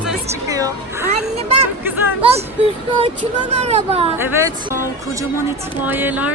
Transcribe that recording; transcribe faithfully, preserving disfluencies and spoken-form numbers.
Ses çıkıyor. Anne bak. Çok güzelmiş. Bak üstü açılan araba. Evet. Wow, kocaman itfaiyeler.